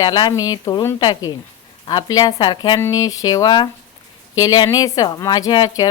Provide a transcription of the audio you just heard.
त्याला मी तोडून टाकीन. आपल्यासारख्यांनी सेवा केल्यानेच माझ्या.